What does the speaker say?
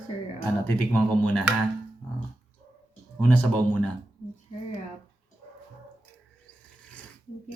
Ano, titikman ko muna ha. Una sabaw muna. Ang sarap. Thank you.